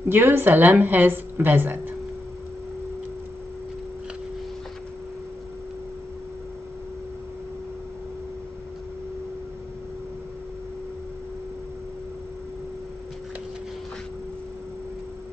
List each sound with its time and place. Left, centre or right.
0.1 s a woman's voice: right